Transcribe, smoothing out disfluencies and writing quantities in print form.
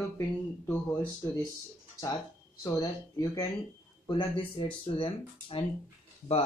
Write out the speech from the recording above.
Pin two holes to this chart so that you can pull up the threads to them and